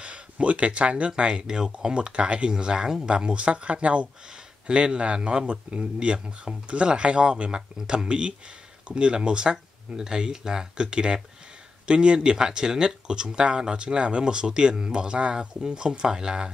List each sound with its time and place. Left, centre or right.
0.0 s speech: right
1.1 s speech: right
2.0 s speech: right
2.5 s speech: right
4.6 s speech: right
5.5 s speech: right
5.9 s speech: right